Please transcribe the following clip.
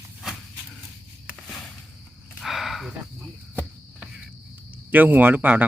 เจอหัวหรือเปล่า?